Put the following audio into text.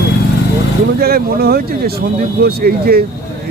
কোনো জায়গায় মনে হয়েছে যে সন্দীপ ঘোষ এই যে